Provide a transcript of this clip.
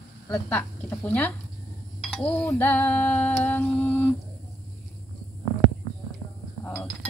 Letak kita punya udang. Oke.